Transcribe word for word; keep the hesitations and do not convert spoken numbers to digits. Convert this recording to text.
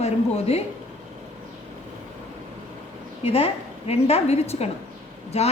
வரும்போது இதை ரெண்டாக விரிச்சுக்கணும்.